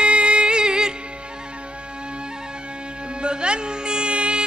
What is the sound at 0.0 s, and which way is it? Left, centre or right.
Music, right.